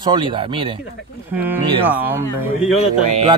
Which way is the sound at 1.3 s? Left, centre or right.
Centre.